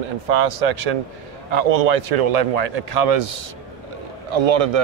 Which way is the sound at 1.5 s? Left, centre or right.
Right.